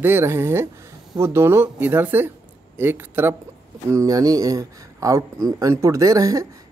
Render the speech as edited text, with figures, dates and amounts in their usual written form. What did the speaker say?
दे रहे हैं वो दोनों इधर से एक तरफ यानी आउट इनपुट दे रहे हैं।